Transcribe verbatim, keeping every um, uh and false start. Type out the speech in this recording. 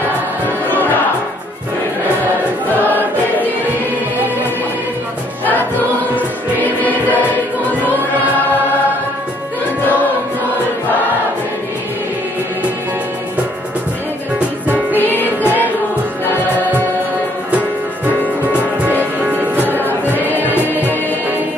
Pregătiți să fim de luptă, pregătiți să avem.